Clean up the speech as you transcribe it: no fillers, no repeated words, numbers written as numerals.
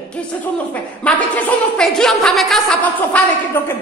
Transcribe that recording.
Chisti sunnu speggi. Ma picchì sunnu speggi? Io nta me casa pozzu fari chiddu chi